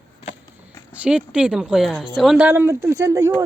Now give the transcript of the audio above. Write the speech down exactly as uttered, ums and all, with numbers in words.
Şey ettiydim koya. Onu da alamadım sen de yok.